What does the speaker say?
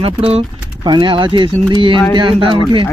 అప్పుడు పని ఎలా చేసింది ఏంటి అనడానికి.